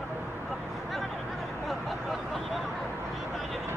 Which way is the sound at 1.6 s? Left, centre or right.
Centre.